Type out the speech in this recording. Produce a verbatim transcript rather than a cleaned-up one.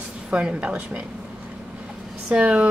For an embellishment. So.